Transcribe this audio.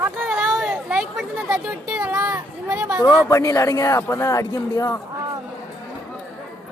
Like பண்ணி தட்டி விட்டு நல்லா நிம்மதியாக த்ரோ பண்ணி விளையாடுங்க, அப்பதான் அடிக்க முடியும்.